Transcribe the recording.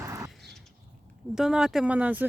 Донатимо на